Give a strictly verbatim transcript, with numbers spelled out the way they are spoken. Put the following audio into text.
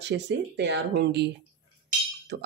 अच्छे से तैयार होंगी। तो।